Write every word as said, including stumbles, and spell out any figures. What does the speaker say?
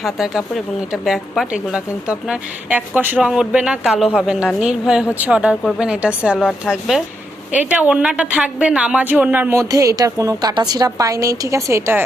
হাতার কাপড় এবং এটা ব্যাক পার্ট। এগুলা কিন্তু আপনার এক কষ রং উঠবে না, কালো হবে না, নির্ভয়ে হচ্ছে অর্ডার করবেন। এটা সালোয়ার থাকবে, এটা ওড়নাটা থাকবে নামাজি ওড়নার মধ্যে, এটার কোনো কাটাছিড়া পাই নেই, ঠিক আছে। এটা।